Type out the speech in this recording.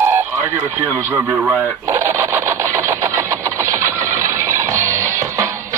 I get a feeling there's going to be a riot.